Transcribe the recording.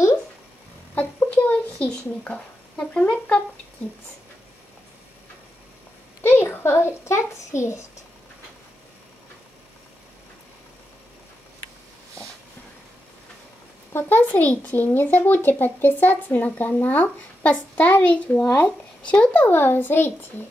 Отпугивают хищников, например, как птиц. То их хотят съесть. Пока, зрители, не забудьте подписаться на канал, поставить лайк. Всего доброго, зрители!